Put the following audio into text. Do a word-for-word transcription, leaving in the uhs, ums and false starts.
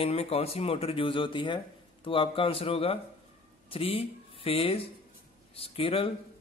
में कौन सी motor use होती है? तो आपका आंसर होगा three phase squirrel.